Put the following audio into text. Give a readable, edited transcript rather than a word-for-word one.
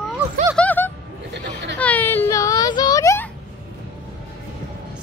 हाय अल्लाह, सो गया।